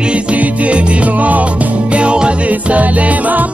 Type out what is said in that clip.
Du Dieu vivant, viens roi de Salem.